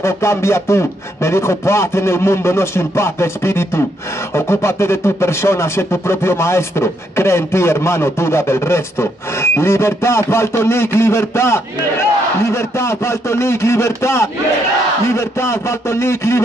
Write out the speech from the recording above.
Cambia tú. Me dijo: paz en el mundo, no sin paz de espíritu. Ocúpate de tu persona, sé tu propio maestro. Cree en ti, hermano, duda del resto. Libertad, Valtonyc, libertad. Libertad, Valtonyc, libertad. Libertad, Valtonyc, libertad.